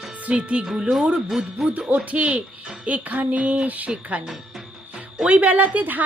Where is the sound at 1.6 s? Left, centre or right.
Right.